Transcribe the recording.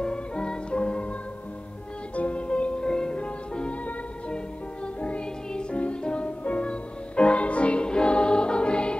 As well. The timid primrose pale and trim, the pretty snowdrop fell, and sing blow away.